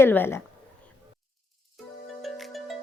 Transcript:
বিকেলবেলা।